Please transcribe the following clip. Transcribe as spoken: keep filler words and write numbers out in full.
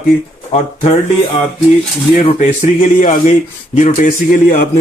की। और थर्डली आपकी ये रोटेसरी के लिए आ गई। ये रोटेसरी के लिए आपने।